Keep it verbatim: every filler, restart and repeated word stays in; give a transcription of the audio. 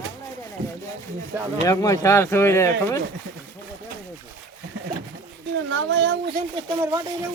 બેગમાં ચાર સોય રહે ખબર. નાવાય આવવું છે ને પછી તમારે વાટે રહેવું.